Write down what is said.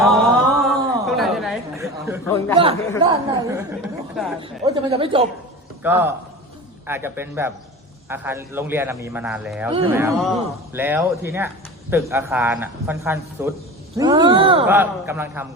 ตรงไหนไหน ด้านไหน โอ้ยจะมันจะไม่จบ ก็ อาจจะเป็นแบบอาคารโรงเรียนอะมีมานานแล้วใช่ไหมครับ แล้วทีเนี้ยตึกอาคารอ่ะค่อนข้างทรุด ก็กำลังทำ